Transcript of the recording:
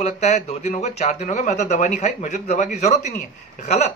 लगता है 2 दिन हो गए, 4 दिन हो गए, मैं तो दवा नहीं खाई, मुझे तो दवा की जरूरत ही नहीं है। गलत।